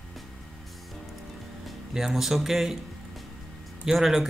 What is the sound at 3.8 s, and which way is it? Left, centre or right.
Speech, centre.